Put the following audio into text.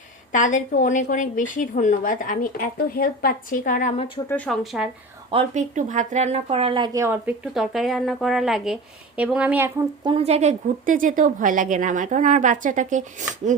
তাদেরকে অনেক অনেক বেশি ধন্যবাদ। আমি এত হেল্প পাচ্ছি, কারণ আমার ছোট সংসার, অল্প একটু ভাত রান্না করা লাগে, অল্প একটু তরকারি রান্না করা লাগে, এবং আমি এখন কোনো জায়গায় ঘুরতে যেতেও ভয় লাগে না আমার, কারণ আমার বাচ্চাটাকে।